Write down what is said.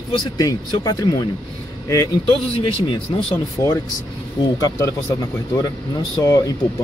Que você tem, seu patrimônio, em todos os investimentos, não só no Forex, o capital depositado na corretora, não só em poupança.